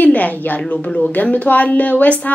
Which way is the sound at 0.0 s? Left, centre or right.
Left.